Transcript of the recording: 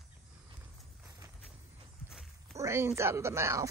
Rains out of the mouth.